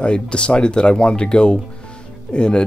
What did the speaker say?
I decided that I wanted to go in a